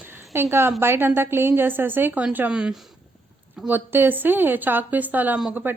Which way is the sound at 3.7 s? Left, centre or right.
Right.